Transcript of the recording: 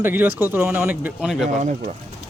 গিরিবাজ কবুতর মানে অনেক অনেক ব্যাপার। অনেক।